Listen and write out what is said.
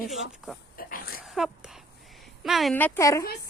Jeszcze tylko hop. Mamy meter.